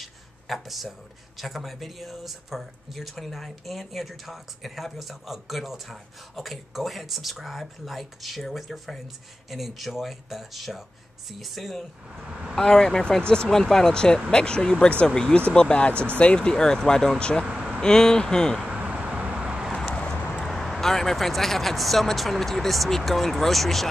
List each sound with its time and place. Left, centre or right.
0.0 s a sound: centre
1.4 s speech: centre
12.3 s speech: centre
12.5 s speech: centre
17.5 s vehicle: right
17.7 s speech: centre
18.8 s a sound: right
19.2 s vehicle: right
19.7 s a sound: centre
20.4 s vehicle: centre
20.8 s speech: centre